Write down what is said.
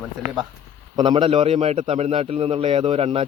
മനസ്സിലേ ബാ. അപ്പോൾ നമ്മുടെ ലോറിയുമായിട്ട് തമിഴ്നാട്ടിൽ നിന്നുള്ള ഏതോ ഒരു അണ്ണാ.